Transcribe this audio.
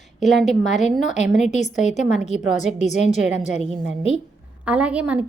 ఇలాంటి మరెన్నో ఎమ్యూనిటీస్తో అయితే మనకి ఈ ప్రాజెక్ట్ డిజైన్ చేయడం జరిగిందండి. అలాగే మనకి.